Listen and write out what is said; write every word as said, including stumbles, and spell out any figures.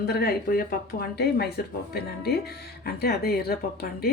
తొందరగా అయిపోయే పప్పు అంటే మైసూర్ పప్పేనండి. అంటే అదే ఎర్ర పప్పు అండి.